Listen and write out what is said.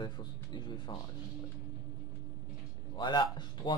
Je vais faire. Voilà, je suis trop.